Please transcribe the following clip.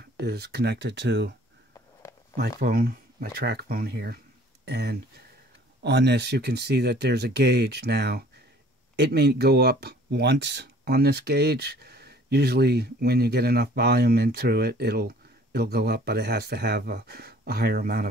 Is connected to my phone, my TracPhone here, and on this you can see that there's a gauge now. It may go up once on this gauge. Usually when you get enough volume in through it, it'll go up, but it has to have a higher amount of